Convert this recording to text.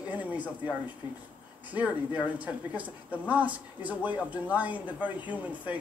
Enemies of the Irish people. Clearly their intent, because the mask is a way of denying the very human face.